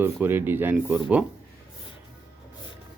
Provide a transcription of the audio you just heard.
করে ডিজাইন করব।